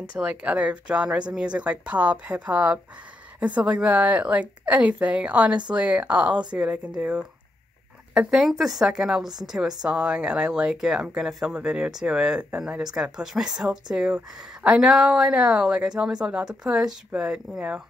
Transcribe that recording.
Into like other genres of music, like pop, hip hop, and stuff like that. Like anything. Honestly, I'll see what I can do. I think the second I listen to a song and I like it, I'm gonna film a video to it, and I just gotta push myself to. I know, like I tell myself not to push, but you know,